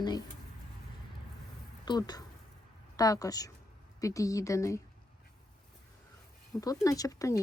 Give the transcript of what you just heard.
Тут також під'їдений. Тут начебто ні.